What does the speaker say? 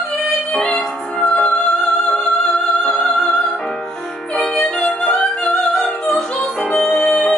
Nie chcę i nie wymagam dużo.